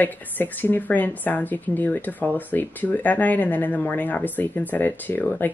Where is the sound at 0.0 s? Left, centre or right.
Left.